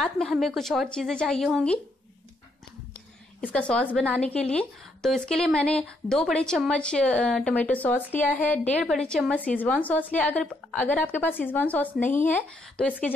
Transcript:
साथ में हमें कुछ और चीज़ें चाहिए होंगी इसका सॉस बनाने के लिए। तो इसके लिए मैंने 2 बड़े चम्मच टोमेटो सॉस लिया है, 1.5 बड़े चम्मच शेजवान सॉस लिया। अगर आपके पास शेजवान सॉस नहीं है तो इसके